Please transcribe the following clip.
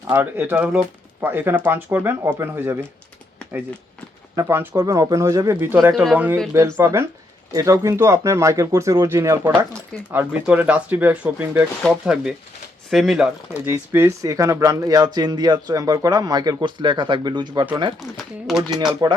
আর এটা হলো এখানে পাঞ্চ করবেন, ওপেন হয়ে যাবে। এই যে এখানে পাঞ্চ করবেন, ওপেন হয়ে যাবে। ভিতরে একটা লং বেল্ট পাবেন। এটাও কিন্তু আপনার মাইকেল কোর্সের অরিজিনাল প্রোডাক্ট। আর ভিতরে dusty bag, shopping bag সব থাকবে সিমিলার। এই যে স্পেস, এখানে ব্র্যান্ড ইয়া চেন দিয়া চেম্বার করা, মাইকেল কোর্স লেখা থাকবে লুজ বাটনের, অরিজিনাল প্রোডাক্ট।